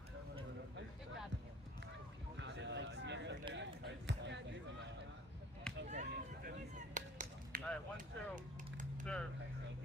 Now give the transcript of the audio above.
All right, 1-0, serve.